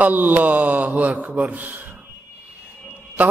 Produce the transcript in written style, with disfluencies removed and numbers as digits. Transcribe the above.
আল্লাহু আকবার।